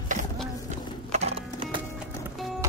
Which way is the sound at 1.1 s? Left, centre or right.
Centre.